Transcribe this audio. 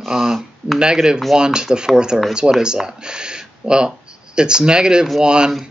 Negative 1 to the 4/3. What is that? Well, it's negative 1.